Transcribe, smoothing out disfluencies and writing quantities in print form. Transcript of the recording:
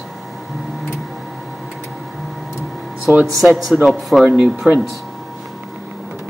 So it sets it up for a new print.